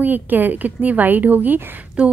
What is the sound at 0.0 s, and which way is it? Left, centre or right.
A woman's voice, right.